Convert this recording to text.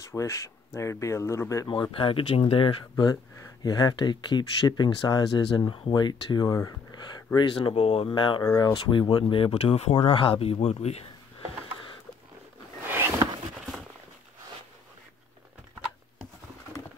Wish there'd be a little bit more packaging there, but you have to keep shipping sizes and weight to a reasonable amount, or else we wouldn't be able to afford our hobby, would we?